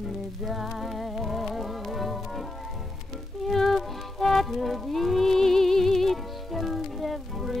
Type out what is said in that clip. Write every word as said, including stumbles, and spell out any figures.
Died. You've shattered each and every